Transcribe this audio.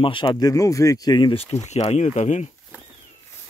O machadeiro não veio aqui ainda esturquear ainda, tá vendo?